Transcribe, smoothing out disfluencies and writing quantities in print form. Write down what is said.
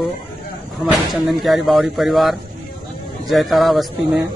हमारे चंदन क्यारी बावरी परिवार जयतारा बस्ती में।